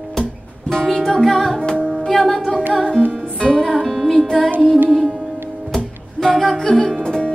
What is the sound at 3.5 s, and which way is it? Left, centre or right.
Music, centre.